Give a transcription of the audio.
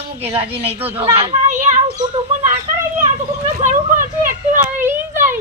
હું કેશાજી નહીં તો જો ખાલી. ના ના, એ આવું કુટુંબ ના કરે યાર, તો કોકને ઘર ઉપર એક્ટિવા ઈ જાય.